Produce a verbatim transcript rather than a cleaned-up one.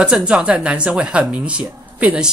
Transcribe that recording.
症状在男生会很明显，变成。